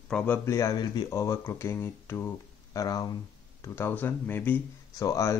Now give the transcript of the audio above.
Probably I will be overclocking it to around 2000 maybe. So I'll